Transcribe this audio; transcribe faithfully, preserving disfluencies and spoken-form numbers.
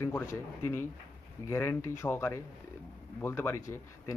করেছে, তিনি গ্যারেন্টি সহকারে বলতে পারি যে তিনি।